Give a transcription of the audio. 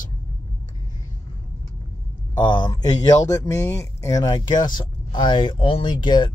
It yelled at me, and I guess I only get